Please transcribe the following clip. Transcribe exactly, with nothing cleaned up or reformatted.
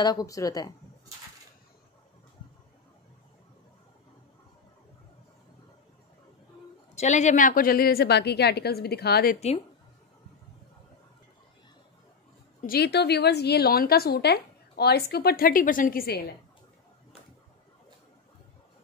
ज़्यादा खूबसूरत है। चलें जब मैं आपको जल्दी जल्दी से बाकी के आर्टिकल्स भी दिखा देती हूँ। जी तो व्यूवर्स, ये लॉन का सूट है और इसके ऊपर थर्टी परसेंट की सेल है।